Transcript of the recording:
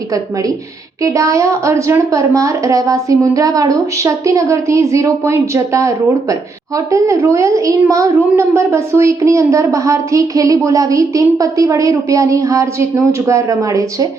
હકીકત મળી કે ડાયા અરજણ પરમાર, રહેવાસી મુન્દ્રાવાડો, શક્તિનગરથી ઝીરો પોઈન્ટ જતા રોડ પર હોટલ રોયલ ઇનમાં રૂમ નંબર 201ની અંદર બહારથી ખેલી બોલાવી તીન પત્તી વડે રૂપિયાની હાર જીતનો જુગાર રમાડે છે.